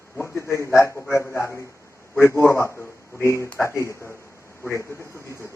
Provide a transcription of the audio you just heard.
म्हणून तिथे लाईन कोपऱ्यामध्ये आगरी पुढे गोर मारतं, कुणी टाकी घेतं, पुढे येतं, ते चुकीचं आहे.